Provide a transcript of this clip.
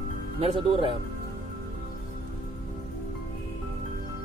मेरे से दूर रहे हम।